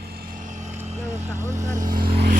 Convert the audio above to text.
நாங்கள் காவல்காரர்.